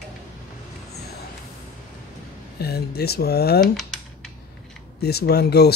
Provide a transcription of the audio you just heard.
And this one goes